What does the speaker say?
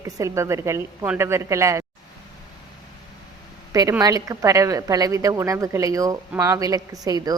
செல்பவர்கள் போன்றவர்களால் பெருமாளுக்கு பலவித உணவுகளையோ மாவிளக்கு செய்தோ.